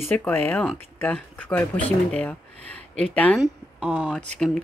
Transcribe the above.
있을 거예요. 그러니까 그걸 보시면 돼요. 일단 지금.